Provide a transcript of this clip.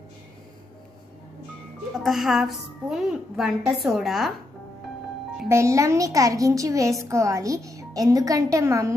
ఒక half spoon వంట soda. బెల్లంని కరిగించి వేసుకోవాలి, ఎందుకంటే మమ్మీ.